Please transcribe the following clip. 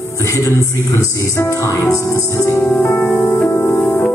The hidden frequencies and tides of the city.